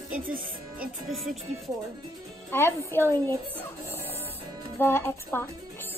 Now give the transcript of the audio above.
It's the 64. I have a feeling it's the Xbox.